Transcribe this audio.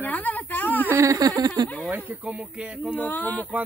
No, es que como cuando.